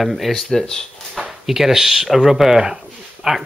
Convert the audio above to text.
is that you get a rubber